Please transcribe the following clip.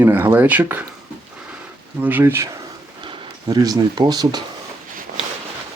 Глечик лежить, різний посуд.